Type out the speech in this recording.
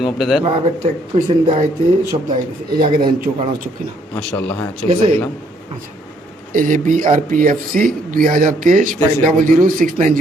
আপনাদের। ক্লাবের ট্যাগ কইছেন দেখাইতে, সব দেখাইতেছে। এই আগে দেখেন চোখ, আনার চোখ কিনা। মাশাআল্লাহ, হ্যাঁ, চোখ ঠিক আছে? দেখলাম। আচ্ছা, এই যে BRPFC 2023 500690।